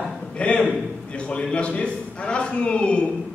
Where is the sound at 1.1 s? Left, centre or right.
Left.